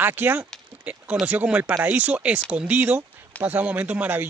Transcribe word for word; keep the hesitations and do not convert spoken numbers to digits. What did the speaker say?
Aquia, conocido como el paraíso escondido, pasa momentos maravillosos.